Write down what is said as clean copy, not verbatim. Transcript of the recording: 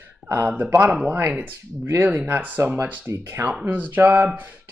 The bottom line, it's really not so much the accountant's job.